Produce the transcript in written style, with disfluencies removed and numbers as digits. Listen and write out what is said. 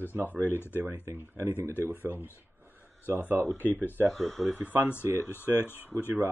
It's not really to do anything to do with films. So I thought we'd keep it separate. But if you fancy it, just search Would You